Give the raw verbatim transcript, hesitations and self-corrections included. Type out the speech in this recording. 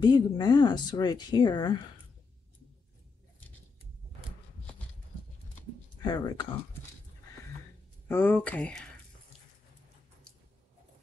Big mess right here. Here we go. Okay.